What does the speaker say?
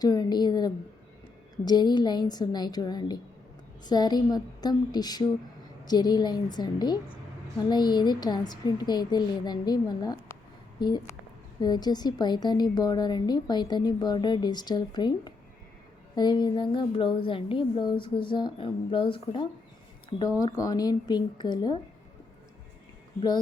చూడండి, ఇది జెరీ లైన్స్ ఉన్నాయి చూడండి. శారీ మొత్తం టిష్యూ జెరీ లైన్స్ అండి. మళ్ళీ ఏది ట్రాన్స్పరెంట్గా అయితే లేదండి. మళ్ళీ ఇది వచ్చేసి పైథానీ బార్డర్ అండి. Paithani border digital print. అదేవిధంగా బ్లౌజ్ అండి. బ్లౌజ్ కూడా dark onion pink colour blouse.